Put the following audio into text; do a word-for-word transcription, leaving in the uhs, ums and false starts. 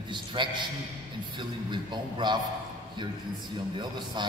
Distraction and filling with bone graft. Here you can see on the other side.